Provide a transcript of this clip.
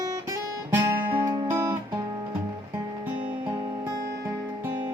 (no speech)